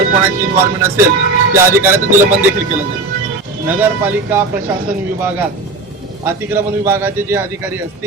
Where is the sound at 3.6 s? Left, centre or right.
Centre.